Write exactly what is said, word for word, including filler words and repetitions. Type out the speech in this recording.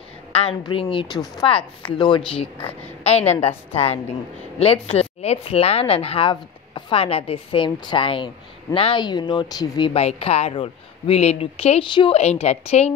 And bring you to facts, logic, and understanding. Let's let's learn and have fun at the same time. Now You Know T V by Carol will educate you, entertain.